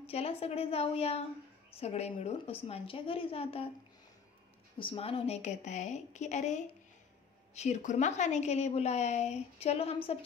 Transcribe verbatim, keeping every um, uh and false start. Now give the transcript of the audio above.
चला सगळे जाऊया. सगळे मिळून उस्मानच्या घरी जातात. उस्मान उन्हें कहता है कि अरे, शीरखुरमा खाने के लिए बुलाया है, चलो हम सब.